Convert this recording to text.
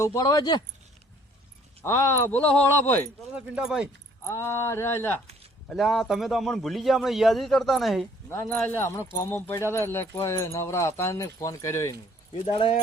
ઉપાડવા છે. હા, બોલો હોળા ભાઈ. કરો છો પિંડાભાઈ? હા રે અલ્યા. એટલે આ તમે તો અમને ભૂલી ગયા, અમને યાદ જ કરતા નહીં. ના ના, એટલે હમણાં કોમમાં પડ્યા હતા એટલે કોઈ નવરા હતા ને ફોન કર્યો નહીં. એ દાડે.